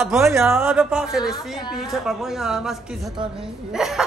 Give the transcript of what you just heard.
Banhar, meu parceiro, esse bicho é pra banhar, mas se quiser também.